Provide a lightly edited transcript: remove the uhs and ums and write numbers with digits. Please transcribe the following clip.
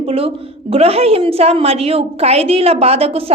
గృహహింస మరియు ఖైదీల బాధకు.